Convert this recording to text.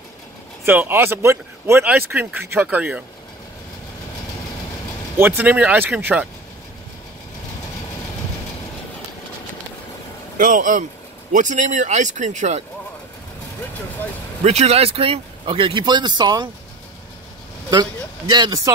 So awesome. What ice cream truck are you? What's the name of your ice cream truck? Oh, what's the name of your ice cream truck? Richard's Ice Cream. Richard's Ice Cream? Okay, can you play the song? The song.